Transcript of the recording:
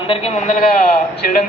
అందరికీ ముందరగా చిల్డ్రన్స్.